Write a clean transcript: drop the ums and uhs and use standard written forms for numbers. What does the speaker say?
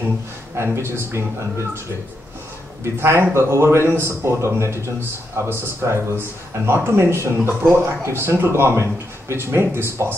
And which is being unveiled today. We thank the overwhelming support of netizens, our subscribers, and not to mention the proactive central government which made this possible.